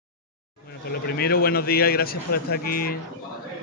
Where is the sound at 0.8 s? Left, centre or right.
Left.